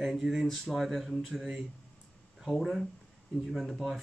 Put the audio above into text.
And you then slide that into the holder and you run the